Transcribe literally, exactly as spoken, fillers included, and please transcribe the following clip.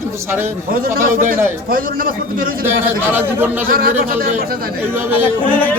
কিন্তু স্যারে কথাও দেয় নাই, দেয় নাই, তারা জীবন নাশক মেরে ফেলবে এইভাবে।